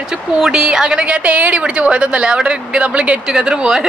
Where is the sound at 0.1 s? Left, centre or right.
Centre.